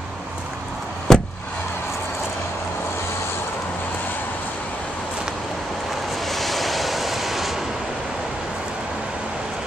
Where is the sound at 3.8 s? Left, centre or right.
Left.